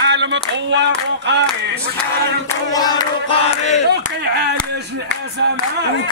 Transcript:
شحال مطور وقاري، شحال مطور وقاري، وكيعالج الأزمات.